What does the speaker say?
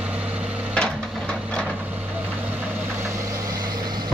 (no speech)